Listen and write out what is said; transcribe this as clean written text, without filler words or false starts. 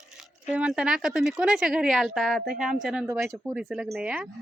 तुम्ही म्हणता ना का तुम्ही कोणाच्या घरी आलता, तर ह्या आमच्या नंदुबाईच्या पुरीचं लग्न आहे.